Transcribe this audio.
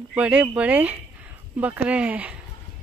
बड़े बड़े बकरे हैं।